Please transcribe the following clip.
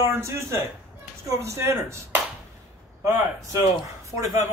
On Tuesday. Let's go over the standards. All right, so 45.